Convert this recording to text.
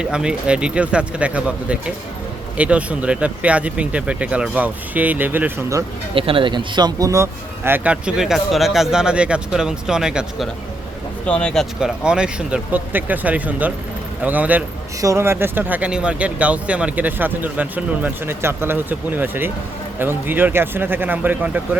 আমি ডিটেলস আজকে দেখাবো আপনাদেরকে। এটাও সুন্দর, এটা পেঁয়াজি পিঙ্ক টাইপের একটা কালার, ওয়াও, সেই লেভেলের সুন্দর। এখানে দেখেন সম্পূর্ণ কারচুপির কাজ করা, কাজদানা দিয়ে কাজ করা এবং স্টোনের কাজ করা, স্টোনের কাজ করা, অনেক সুন্দর। প্রত্যেকটা শাড়ি সুন্দর। এবং আমাদের শোরুম অ্যাড্রেসটা ঢাকা নিউ মার্কেট, গাউসিয়া মার্কেটের সাথে নূর ম্যানশন, নূর ম্যানশনের চারতলা হচ্ছে পূর্ণিমা শাড়ি। এবং ভিডিওর ক্যাপশনে থাকা নাম্বারে কন্ট্যাক্ট করে।